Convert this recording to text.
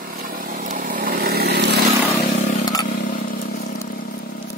(no speech)